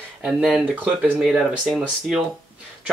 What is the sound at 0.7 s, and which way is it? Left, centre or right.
Speech, right.